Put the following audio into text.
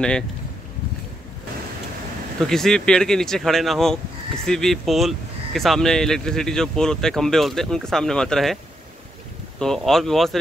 तो किसी भी पेड़ के नीचे खड़े ना हो, किसी भी पोल के सामने, इलेक्ट्रिसिटी जो पोल होते हैं, खंभे होते हैं, उनके सामने मत रहे। तो और भी बहुत सारी।